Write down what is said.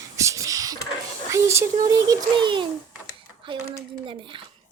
Şirin. Hayır Şirin, oraya gitmeyin. Hayır, onu dinleme.